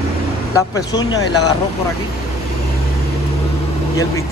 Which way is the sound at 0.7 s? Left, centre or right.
Centre.